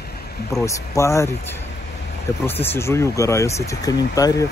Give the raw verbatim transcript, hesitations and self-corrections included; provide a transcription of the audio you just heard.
Брось парить. Я просто сижу и угораю с этих комментариев.